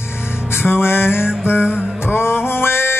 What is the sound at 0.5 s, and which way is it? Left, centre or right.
Music, left.